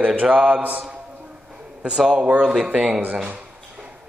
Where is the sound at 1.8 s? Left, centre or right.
Centre.